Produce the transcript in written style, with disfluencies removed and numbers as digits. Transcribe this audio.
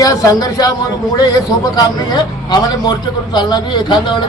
या संघर्षामुळे हे सोपं काम नाही आहे. आम्हाला मोर्चे करून चालणार नाही. एखाद्या वेळेस.